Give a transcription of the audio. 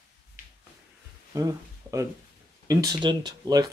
An incident like